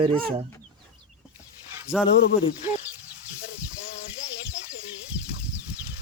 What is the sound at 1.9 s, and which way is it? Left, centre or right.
Speech, centre.